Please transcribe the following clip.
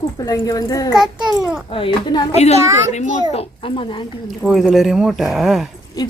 கூப்பிடல. இங்க வந்து எதுனாலும் இது வந்து ரிமோட்டும். ஆமா, அந்த ஆன்ட்டி வந்து. ஓ, இதில் ரிமோட்டா? இது.